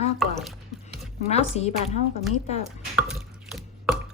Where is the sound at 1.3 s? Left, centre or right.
Centre.